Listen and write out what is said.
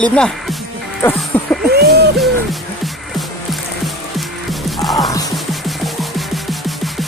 Na.